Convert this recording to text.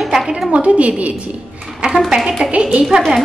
প্যাকেটের মধ্যে দিয়ে দিয়েছি। এখন প্যাকেটটাকে এইভাবে আমি